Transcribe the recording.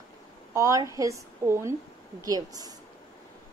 or his own gifts.